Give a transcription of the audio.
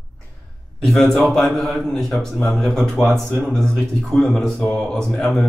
Ich werde es auch beibehalten. Ich habe es in meinem Repertoire drin und das ist richtig cool, wenn man das so aus dem Ärmel